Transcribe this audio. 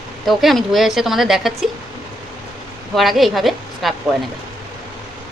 তো ওকে আমি ধুয়ে এসে তোমাদের দেখাচ্ছি। ধোয়ার আগে এইভাবে স্ক্রাব করে নেবে।